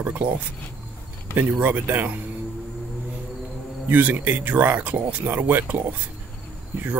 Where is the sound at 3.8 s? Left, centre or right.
Right.